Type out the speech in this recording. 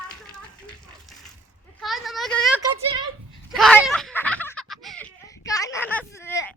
Kaynana görüyor, kaçın. Kaynanası.